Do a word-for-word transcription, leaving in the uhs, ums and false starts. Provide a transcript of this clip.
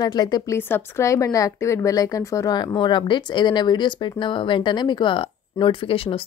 నట్లయితే please subscribe and activate bell icon for more updates. ఏదైనా videos పెట్టిన వెంటనే మీకు నోటిఫికేషన్ వస్తుంది.